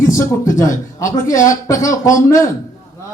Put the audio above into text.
চিকিৎসা করতে যায়, আপনাকে 1 টাকা কম নেন?